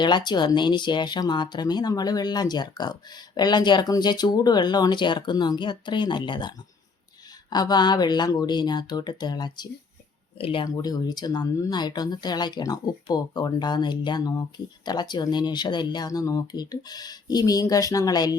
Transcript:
തിളച്ച് വന്നതിന് ശേഷം മാത്രമേ നമ്മൾ വെള്ളം ചേർക്കാവൂ. വെള്ളം ചേർക്കുന്ന വെച്ചാൽ ചൂട് വെള്ളമാണ് ചേർക്കുന്നതെങ്കിൽ അത്രയും നല്ലതാണ്. അപ്പോൾ ആ വെള്ളം കൂടി ഇതിനകത്തോട്ട് തിളച്ച് എല്ലാം കൂടി ഒഴിച്ച് നന്നായിട്ടൊന്ന് തിളയ്ക്കണം. ഉപ്പൊക്കെ ഉണ്ടാകുന്നെല്ലാം നോക്കി തിളച്ച് വന്നതിന് ശേഷം അതെല്ലാം ഒന്ന് നോക്കിയിട്ട് ഈ മീൻ കഷ്ണങ്ങളെല്ലാം.